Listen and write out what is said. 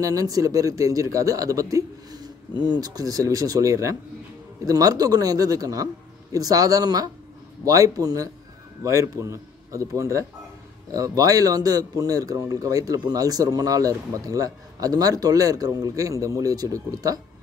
என்னென்னு சில பேருக்கு தெரிஞ்சிருக்காது. அதை பற்றி கொஞ்சம் சில விஷயம் சொல்லிடுறேன். இது மருத்துவ குணம் எது எதுக்குன்னா, இது சாதாரணமாக வாய்ப்புண்ணு, வயிறு புண்ணு, அது போன்ற வாயில் வந்து புண்ணு இருக்கிறவங்களுக்கு, வயிற்றுல புண்ணு, அல்சர் ரொம்ப நாள் இருக்கும் பார்த்தீங்களா, அது மாதிரி தொல்லை இருக்கிறவங்களுக்கு இந்த மூலிகை செடி கொடுத்தா.